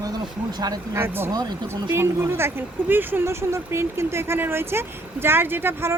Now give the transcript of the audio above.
ফুল 3.5 হাত বহর, এতে কোনো প্রিন্টগুলো দেখেন, খুবই সুন্দর সুন্দর প্রিন্ট কিন্তু এখানে রয়েছে। যার যেটা ভালো।